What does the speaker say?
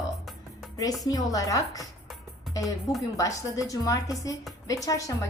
Resmi olarak bugün başladı, cumartesi ve çarşamba.